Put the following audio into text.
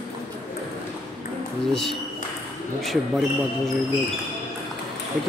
Здесь вообще борьба тоже идет.